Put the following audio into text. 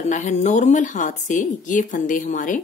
करना है नॉर्मल हाथ से ये फंदे हमारे।